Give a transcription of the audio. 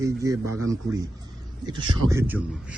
এই যে বাগান করি, এটা শখের জন্য।